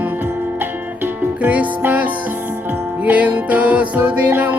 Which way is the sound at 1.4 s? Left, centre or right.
Right.